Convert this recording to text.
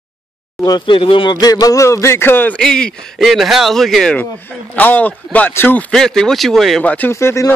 150 with my little big cuz E in the house. Look at him. All about 250. What you weighing? About 250 now?